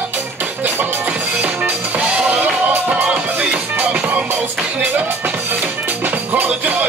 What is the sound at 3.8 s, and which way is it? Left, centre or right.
Music, right.